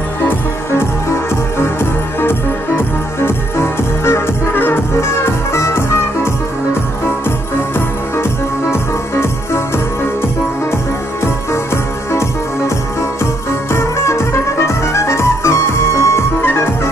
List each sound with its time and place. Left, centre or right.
0.2 s music: left
8.2 s music: left
11.2 s music: left